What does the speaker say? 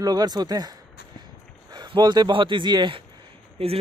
Bloggers होते हैं बोलते बहुत इजी है, इजीली।